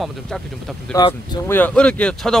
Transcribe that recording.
한번 좀 짧게 좀 부탁 좀 드리겠습니다. 딱 정말 어렵게 찾아.